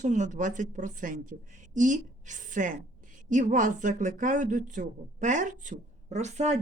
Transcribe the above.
На 20%. І все. І вас закликаю до цього. Перцю, розсаді.